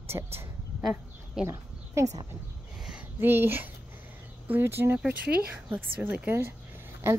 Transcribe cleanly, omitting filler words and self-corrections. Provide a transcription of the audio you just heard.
Tipped. You know, things happen. The blue juniper tree looks really good. And